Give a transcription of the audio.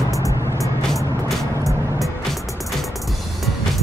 (no speech)